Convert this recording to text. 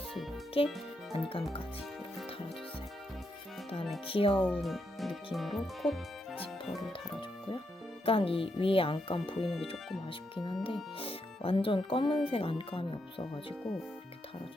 수 있게 안감까지 이렇게 달아줬어요. 그다음에 귀여운 느낌으로 꽃 지퍼를 달아줬고요. 약간 이 위에 안감 보이는 게 조금 아쉽긴 한데 완전 검은색 안감이 없어가지고 이렇게 달아줬어요.